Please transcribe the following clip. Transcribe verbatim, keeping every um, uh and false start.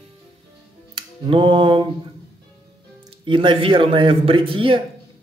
Но и, наверное, в бритье.